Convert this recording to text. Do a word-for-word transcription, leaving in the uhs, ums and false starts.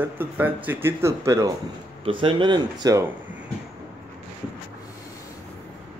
Estos están chiquitos, pero pues ahí miren, so.